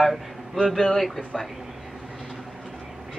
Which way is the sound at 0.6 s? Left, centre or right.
Centre.